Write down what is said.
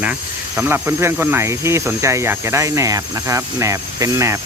นะสำหรับเพื่อนๆคนไหนที่สนใจอยากจะได้แหนบนะครับแหนบเป็นแหนบ